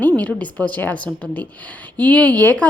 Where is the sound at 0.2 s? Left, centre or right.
Centre.